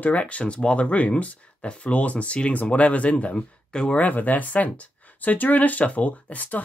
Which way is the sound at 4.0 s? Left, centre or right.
Left.